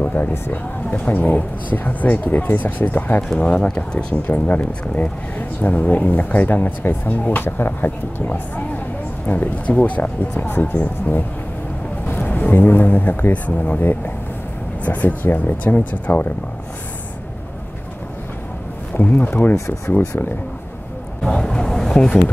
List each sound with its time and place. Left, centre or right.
0.0 s a sound: left
0.3 s speech: left
3.3 s speech: left
4.1 s speech: left
10.4 s speech: left
15.5 s speech: left
18.9 s a sound: left
21.2 s vehicle: centre